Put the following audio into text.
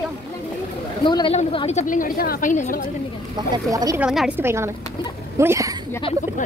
இந்த ஊர்ல வெளில வந்து அடிச்ச பிள்ளைங்க அடிச்சா ஃபைன். முதல்ல அது தெரிஞ்சுக்க. அப்ப வீட்டுக்குள்ள வந்து அடிச்சுட்டு போயிடலாம் நம்ம.